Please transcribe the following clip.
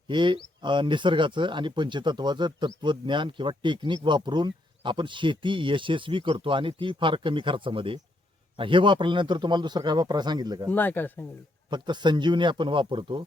हे निसर्गाचं आणि पंचतत्वाचं तत्वज्ञान किंवा टेक्निक वापरून आपण शेती यशस्वी करतो आणि ती फार कमी खर्चामध्ये. हे वापरल्यानंतर तुम्हाला दुसरं काय वापरायला सांगितलं का? नाही काय सांगितलं. फक्त संजीवनी आपण वापरतो.